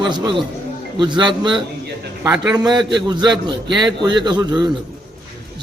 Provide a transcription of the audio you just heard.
વર્ષમાં ગુજરાતમાં, પાટણમાં કે ગુજરાતમાં ક્યાંય કોઈએ કશું જોયું નહોતું.